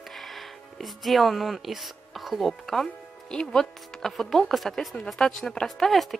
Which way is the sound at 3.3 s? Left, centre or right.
Centre.